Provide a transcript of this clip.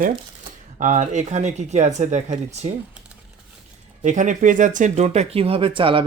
আর এখানে কি কি আছে দেখা দিচ্ছি। এখানে পেয়ে যাচ্ছেন ড্রোনটা কিভাবে চালাবে।